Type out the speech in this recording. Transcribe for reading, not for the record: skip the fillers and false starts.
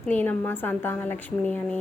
నేనమ్మ సంతాన లక్ష్మిని అని.